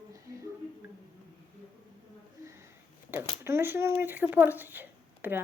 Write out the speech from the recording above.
Так, тому що вона мені таке портить. Прям.